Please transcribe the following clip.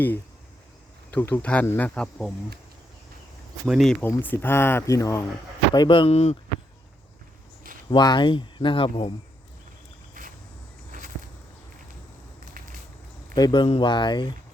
ทุกๆท่านนะครับผม มื้อนี้ผมสิพาพี่น้อง ไปเบิง หวายนะครับผม ไปเบิงหวาย